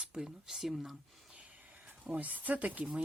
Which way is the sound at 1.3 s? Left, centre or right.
Right.